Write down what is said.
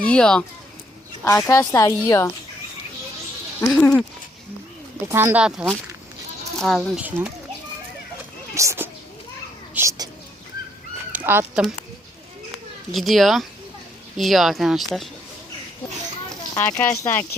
Yiyor. Arkadaşlar yiyor. Bir tane daha atalım. Aldım şunu. Şşt. Şşt. Attım. Gidiyor. Yiyor arkadaşlar. Arkadaşlar.